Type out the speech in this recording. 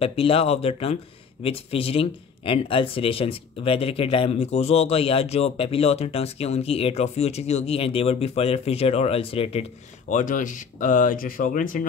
Papilla of the tongue with fissuring and ulcerations, whether के dry mucosa होगा या जो पेपिला होते हैं टंग्स के उनकी एट्रोफी हो चुकी होगी and they will be further fissured और अल्सरेटेड। और जो शोग्रेन सिंड्रोम।